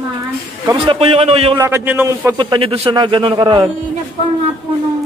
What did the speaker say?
Kamusta po yung ano, yung lakad niyo nung pagpunta niyo doon sa Naga nung nakaraan? Ay, nagpa nga po nung.